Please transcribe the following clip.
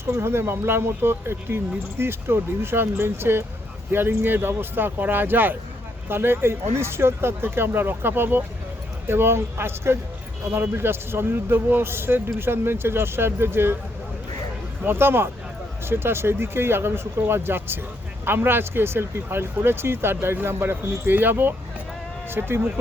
কমিশনের মামলার মতো একটি নির্দিষ্ট ডিভিশন বেঞ্চে হিয়ারিংয়ের ব্যবস্থা করা যায়, তাহলে এই অনিশ্চয়তার থেকে আমরা রক্ষা পাবো। এবং আজকে অনারেবল জাস্টিস অনিরুদ্ধ বোসের ডিভিশন বেঞ্চে জজ সাহেবদের যে মতামত, সেটা সেই দিকেই আগামী শুক্রবার যাচ্ছে। আমরা আজকে এসএলপি ফাইল করেছি, তার ডায়েরি নাম্বার এখনই পেয়ে যাব। সেটি মুখ।